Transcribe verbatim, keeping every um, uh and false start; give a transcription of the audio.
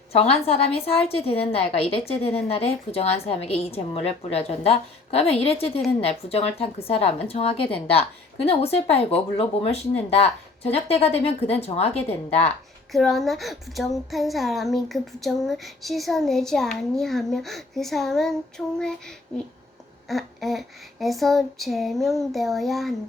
정한 사람이 사흘째 되는 날과 이레째 되는 날에 부정한 사람에게 이 제물을 뿌려준다. 그러면 이레째 되는 날 부정을 탄 그 사람은 정하게 된다. 그는 옷을 빨고 물로 몸을 씻는다. 저녁 때가 되면 그는 정하게 된다. 그러나 부정 탄 사람이 그 부정을 씻어내지 아니하면 그 사람은 총회에서 제명되어야 한다.